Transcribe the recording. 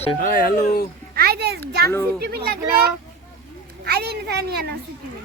Hi, hello. I they jam city লাগলে। I they নিয়ে আনো।